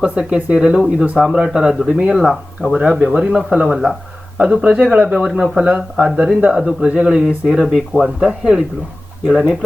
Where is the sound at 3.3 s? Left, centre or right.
Centre.